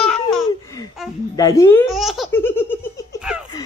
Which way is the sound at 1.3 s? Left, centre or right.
Centre.